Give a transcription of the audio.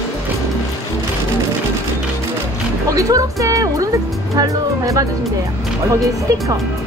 거기 초록색, 오른색 발로 밟아주시면 돼요. 거기 스티커.